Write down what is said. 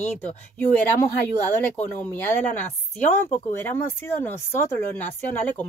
Y hubiéramos ayudado a la economía de la nación, porque hubiéramos sido nosotros los nacionales.